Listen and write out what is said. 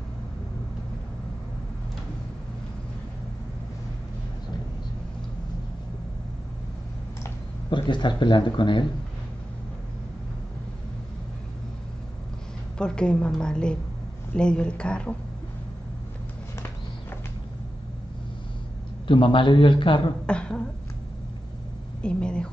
¿Por qué estás peleando con él? Porque mi mamá le dio el carro. ¿Tu mamá le dio el carro? Ajá. Y me dejó.